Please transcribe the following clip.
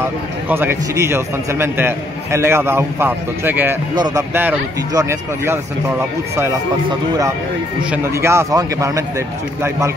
Cosa che ci dice sostanzialmente è legata a un fatto, cioè che loro davvero tutti i giorni escono di casa e sentono la puzza della spazzatura uscendo di casa o anche banalmente dai balconi.